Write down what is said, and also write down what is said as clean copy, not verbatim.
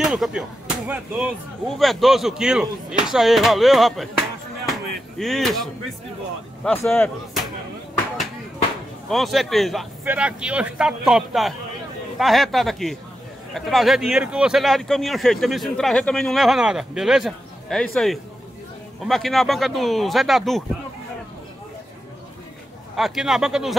Quilo, campeão? Uva é 12. Uva é 12 o quilo. Isso aí, valeu, rapaz. Isso. Tá certo. Com certeza. A feira aqui hoje tá top, tá? Tá retada aqui. É trazer dinheiro que você leva de caminhão cheio. Também se não trazer, também não leva nada, beleza? É isso aí. Vamos aqui na banca do Zé Dadu. Aqui na banca do Zé.